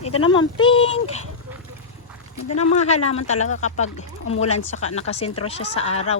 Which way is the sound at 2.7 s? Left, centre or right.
Centre.